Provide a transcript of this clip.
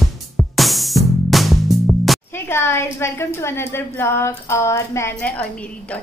Hey guys, welcome to another blog. और मैंने और मेरी डॉटर।